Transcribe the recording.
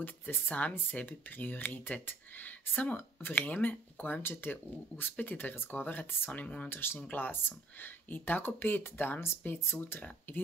Budite sami sebi prioritet. Samo vreme u kojem ćete uspeti da razgovarate sa onim unutrašnjim glasom. I tako 5 danas, 5 sutra. I